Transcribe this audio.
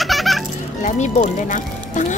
และมีบ่นด้วยนะ